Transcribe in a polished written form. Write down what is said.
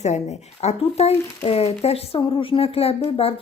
Ceny. A tutaj też są różne chleby, bardzo.